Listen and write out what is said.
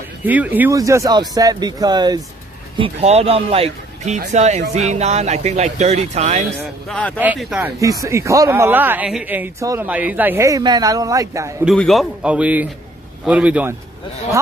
He was just upset because he called them like pizza and Xenon, I think like 30 times. 30 times. He called him a lot, and he told him, he's like, hey man, I don't like that. Do we go? Are we? What are we doing?